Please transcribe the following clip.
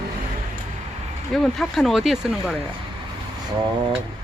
이건 타카는 어디에 쓰는 거래요?